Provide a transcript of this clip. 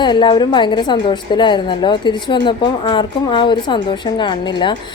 എല്ലാവരും ഭയങ്കര സന്തോഷത്തിലായിരുന്നല്ലോ. തിരിച്ചു വന്നപ്പം ആർക്കും ആ ഒരു സന്തോഷം കാണുന്നില്ല.